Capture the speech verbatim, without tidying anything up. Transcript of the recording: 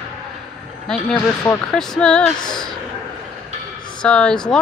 Nightmare Before Christmas. Size large.